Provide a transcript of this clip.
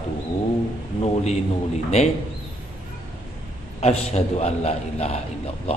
Nuli-nuline asyhadu an la ilaha illallah.